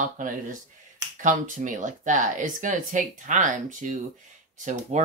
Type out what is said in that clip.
Not going to just come to me like that. It's going to take time to work.